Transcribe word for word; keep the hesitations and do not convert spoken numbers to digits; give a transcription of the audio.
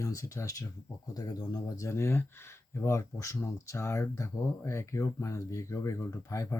ট্রাস্টের পক্ষ থেকে ধন্যবাদ জানিয়ে এবার প্রশ্ন নং চার দেখো, A cube minus B cube equal to five.